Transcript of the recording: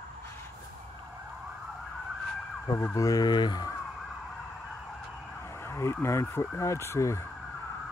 Probably 8-9 foot, I'd say.